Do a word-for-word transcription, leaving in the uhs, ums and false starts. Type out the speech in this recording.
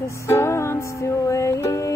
So I'm still waiting.